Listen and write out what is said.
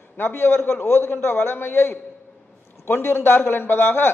நபி அவர்கள் ஓதுகின்ற வழமையை கொண்டிருந்தார்கள் என்பதாக.